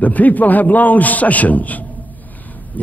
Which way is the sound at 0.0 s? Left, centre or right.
Left.